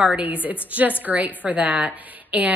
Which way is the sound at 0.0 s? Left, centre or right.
Right.